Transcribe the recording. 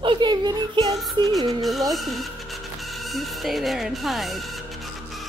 Okay, Vinny can't see you. You're lucky. You stay there and hide.